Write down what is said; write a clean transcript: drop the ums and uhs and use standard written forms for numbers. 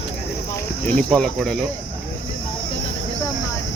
ఎన్ని పాల కోడలు?